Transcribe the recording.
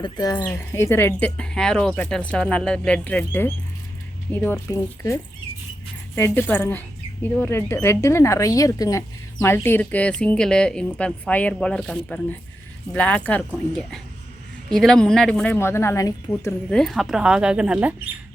அடுத்த இது red, aero பெட்டல்ஸில் நல்ல பிளட் ரெட்டு. இது ஒரு பிங்க்கு ரெட்டு பாருங்கள். இது ஒரு ரெட்டு. ரெட்டில் நிறைய இருக்குங்க. மல்டி இருக்குது, சிங்கிளு. இங்கே பாருங்கள், ஃபயர் போல் இருக்காங்க பாருங்கள். பிளாக்காக இருக்கும் இங்கே. இதெல்லாம் முன்னாடி முன்னாடி மொதல் நாள் அன்றைக்கி பூத்துருந்தது. அப்புறம் ஆக ஆக நல்லா.